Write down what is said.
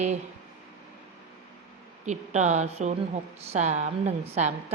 ติดต่อ 063139